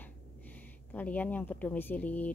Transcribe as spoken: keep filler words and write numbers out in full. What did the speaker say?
Kalian yang berdomisili.